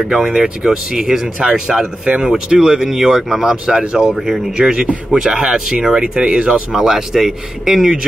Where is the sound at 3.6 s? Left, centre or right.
Right.